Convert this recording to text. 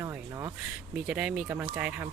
น่อยเนาะบีจะได้มีกำลังใจทำ